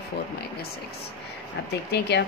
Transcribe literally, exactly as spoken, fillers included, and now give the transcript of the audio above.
Four minus x. अब देखते हैं क्या।